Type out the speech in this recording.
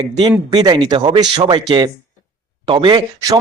একদিন বিদায় নিতে হবে সবাইকে। তবে।